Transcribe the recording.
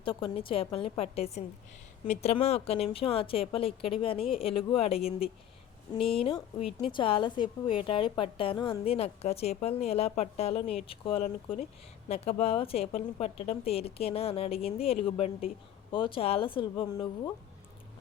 కొన్ని చేపల్ని పట్టేసింది. మిత్రమా, ఒక్క నిమిషం, ఆ చేపలు ఎక్కడివి అని ఎలుగు అడిగింది. నేను వీటిని చాలాసేపు వేటాడి పట్టాను అంది నక్క. చేపల్ని ఎలా పట్టాలో నేర్చుకోవాలనుకుని నక్కబావా, చేపల్ని పట్టడం తేలికేనా అని అడిగింది ఎలుగుబంటి. ఓ, చాలా సులభం. నువ్వు.